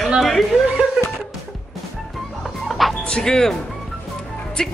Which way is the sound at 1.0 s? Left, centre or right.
Centre.